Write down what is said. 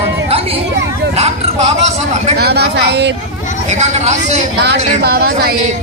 కానీ డాక్టర్ బాబాసాహెబ్ అంబేద్కర్ బాబాసాహెబ్ ఇక అక్కడ రాసే డాక్టర్ బాబాసాహెబ్.